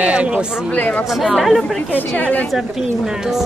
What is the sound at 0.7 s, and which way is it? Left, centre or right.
Speech, centre.